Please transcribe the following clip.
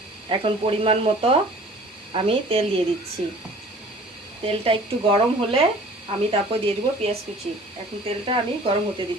এখন পরিমাণ মতো আমি তেল দিয়ে দিচ্ছি। তেলটা একটু গরম হলে আমি তারপর দিয়ে দেবো পেঁয়াজ কুচি। এখন তেলটা আমি গরম হতে দিচ্ছি।